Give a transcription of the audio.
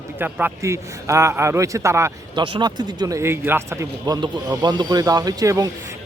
বিচার প্রার্থী রয়েছে, তারা দর্শনার্থীদের জন্য এই রাস্তাটি বন্ধ করে দেওয়া হয়েছে এবং।